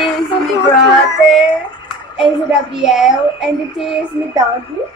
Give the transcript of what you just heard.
Is my brother, Enzo Gabriel, and it is my dog.